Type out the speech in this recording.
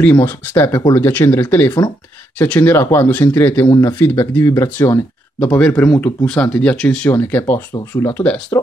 Primo step è quello di accendere il telefono. Si accenderà quando sentirete un feedback di vibrazione dopo aver premuto il pulsante di accensione che è posto sul lato destro.